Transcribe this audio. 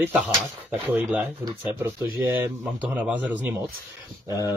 Tahák takovejhle v ruce, protože mám toho na vás hrozně moc.